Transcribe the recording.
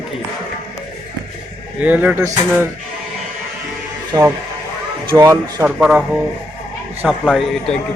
Railway স্টেশনের সব জল সরবরাহ সাপ্লাই এই ট্যাঙ্কি।